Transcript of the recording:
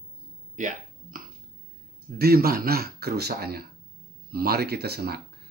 Ya, di mana kerusakannya? Mari kita simak.